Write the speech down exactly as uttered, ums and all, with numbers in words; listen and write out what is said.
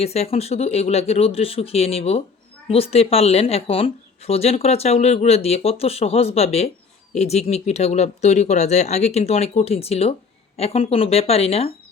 গেছে। এখন শুধু এগুলাকে রোদ্রে শুকিয়ে নিব। বুঝতে পারলেন এখন ফ্রোজেন করা চাউলের গুঁড়া দিয়ে কত সহজভাবে এই ঝিকমিক পিঠাগুলো তৈরি করা যায়। আগে কিন্তু অনেক কঠিন ছিল, এখন কোনো ব্যাপারই না।